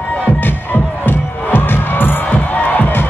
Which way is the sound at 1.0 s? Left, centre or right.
Left.